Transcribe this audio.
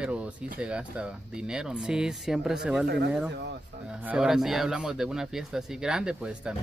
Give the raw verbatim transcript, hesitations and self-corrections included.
Pero sí se gasta dinero, ¿no? Sí, siempre se va el dinero. Ajá, ahora sí hablamos de una fiesta así grande, pues también.